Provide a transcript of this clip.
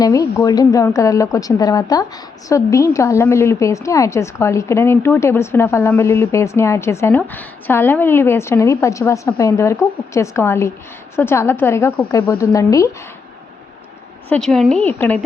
అనేవి golden brown కలర్లోకి వచ్చిన తర్వాత సో దీంట్లో అల్లం వెల్లుల్లి పేస్ట్ని యాడ్ చేసుకోవాలి. ఇక్కడ నేను 2 table spoon of అల్లం వెల్లుల్లి పేస్ట్ని యాడ్ చేశాను. సో అల్లం వెల్లుల్లి పేస్ట్ అనేది పచ్చివాసన పోయేంత వరకు కుక్ చేసుకోవాలి. సో చాలా త్వరగా కుక్ అయిపోతుందండి. సో చూడండి, ఇక్కడైతే.